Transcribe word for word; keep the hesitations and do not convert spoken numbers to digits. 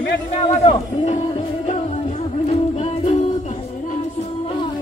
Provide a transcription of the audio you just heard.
ધીમે ધીમે આવવા દો.